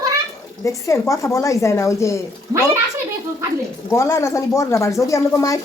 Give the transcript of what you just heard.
দেখছেন, কথা বলাই যায় না, ওই যে গলা না জানি বড় রাবার। যদি আপনাকে মাইক।